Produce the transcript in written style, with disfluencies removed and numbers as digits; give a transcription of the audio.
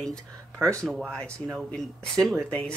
Personal wise, you know, in similar things.